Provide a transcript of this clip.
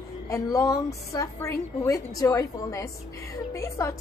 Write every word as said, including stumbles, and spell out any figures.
and long suffering with joyfulness. These are